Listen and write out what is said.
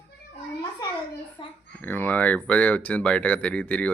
మసాలా దోశ. ఇప్పుడే వచ్చింది బయటగా తిరిగి తిరిగి.